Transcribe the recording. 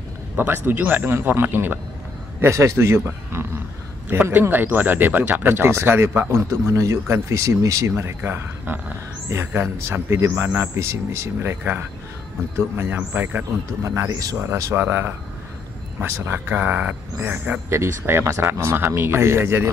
Bapak setuju nggak dengan format ini, Pak? Ya, saya setuju, Pak. Ya, penting nggak itu ada debat capres? Penting sekali, Pak, untuk menunjukkan visi misi mereka. Ya kan, sampai di mana visi misi mereka untuk menyampaikan, untuk menarik suara-suara masyarakat, ya kan. Jadi supaya masyarakat memahami gitu ya. Jadi.